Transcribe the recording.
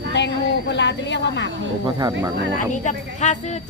แตงโมคนลาวจะเรียกว่าหมากโม โอ้พระธาตุหมากโมครับ อันนี้จะถ้าชื่อ